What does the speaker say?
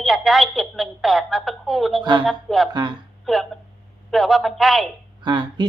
อยากจะให้ 718 มาสักคู่หนึ่ง ค่ะ แล้วนะ เผื่อ ค่ะ เผื่อว่ามันใช่ ค่ะ พี่